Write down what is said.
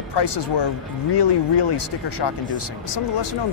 Prices were really, really sticker shock inducing. Some of the lesser known